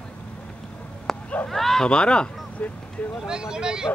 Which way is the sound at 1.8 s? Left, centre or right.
Centre.